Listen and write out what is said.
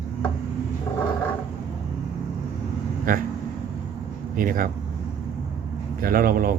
อ่ะ นี่นะครับ เดี๋ยวเรามาลอง